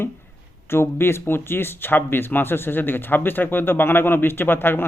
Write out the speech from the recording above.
24, 25, 26 মাসের শেষের দিকে 26 তারিখ পর্যন্ত বাংলায় কোনো বৃষ্টিপাত থাকবে না।